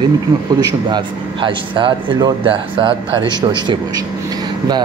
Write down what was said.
می‌تونه خودشون از 8 ساعت الی 10 ساعت پرش داشته باشه. و.